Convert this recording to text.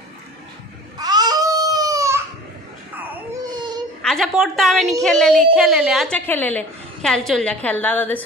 আচ্ছা পড়তে হবে নি, খেলেলি খেলেলে, আচ্ছা খেলেলে, খেল চল যা, খেল দাদাদের।